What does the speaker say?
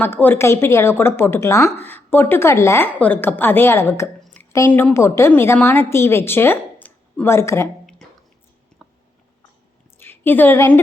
ஒரு கைப்பிடி அளவு கூட போட்டுக்கலாம். பொட்டுக்கடலை ஒரு கப் அதே அளவுக்கு ரெண்டும் போட்டு மிதமான தீ வச்சு வறுக்கிறேன். இது ரெண்டு.